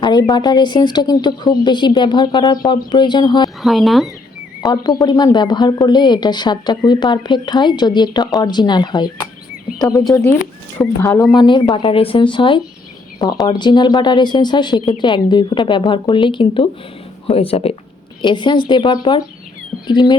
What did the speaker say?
আর এই বাটার এসেন্সটা কিন্তু খুব বেশি ব্যবহার করার পর প্রয়োজন হয় না, অল্প পরিমাণ ব্যবহার করলে এটার স্বাদটা খুবই পারফেক্ট হয় যদি একটা অরিজিনাল হয়। তবে যদি খুব ভালো মানের বাটার এসেন্স হয় বা original butter essence হয়, সেক্ষেত্রে 1-2 ফোঁটা ব্যবহার করলেই কিন্তু হয়ে যাবে। এসেন্স দেওয়ার পর ক্রিমের